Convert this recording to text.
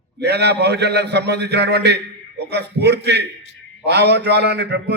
లేదా బహుజనులకు సంబంధించినటువంటి ఒక స్ఫూర్తి భావోజ్వాలాన్ని.